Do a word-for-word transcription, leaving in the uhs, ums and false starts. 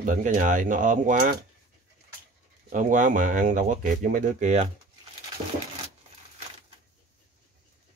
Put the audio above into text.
Đỉnh cả nhà ơi, nó ốm quá. Ốm quá mà ăn đâu có kịp với mấy đứa kia.